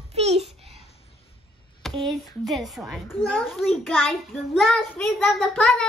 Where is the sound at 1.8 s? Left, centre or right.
Centre.